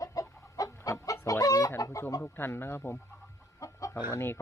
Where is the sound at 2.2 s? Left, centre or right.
Left.